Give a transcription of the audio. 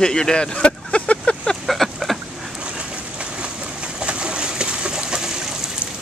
Hit your dad.